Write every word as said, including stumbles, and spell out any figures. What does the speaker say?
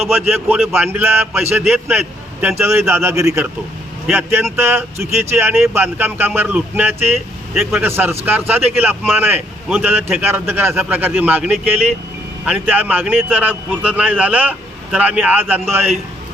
सोबत जे कोणी बांडीला पैसे देत नाहीत त्यांच्यावरही दादागिरी करतो. हे अत्यंत चुकीची आणि बांधकाम कामगार लुटण्याची एक प्रकार सरकारचा देखील अपमान आहे, म्हणून त्याचा ठेका रद्द करा अशा प्रकारची मागणी केली. आणि त्या मागणी जर पूर्ण नाही झालं तर आम्ही आज आंदोलन.